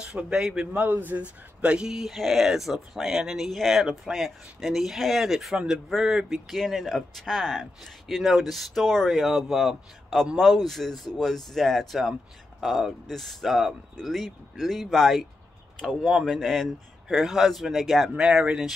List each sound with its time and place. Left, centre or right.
0.0 s a man's voice: centre
0.8 s speech: right
1.9 s speech: centre
16.0 s a man's voice: centre
16.3 s speech: centre
18.1 s a man's voice: centre